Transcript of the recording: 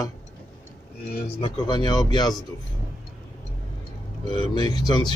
znakowania objazdów. My chcąc